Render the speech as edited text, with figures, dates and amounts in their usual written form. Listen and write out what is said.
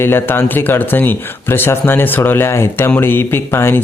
तांत्रिक अडचणी प्रशासनाने सोडवल्या आहेत. त्यामुळे ई पीक पाहणी.